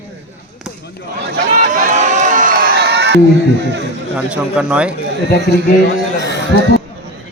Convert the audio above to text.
Run সংখ্যা 9। এটা cricket.